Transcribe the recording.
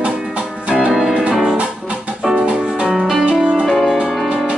(no speech)